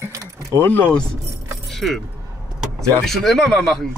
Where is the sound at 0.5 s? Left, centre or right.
Left.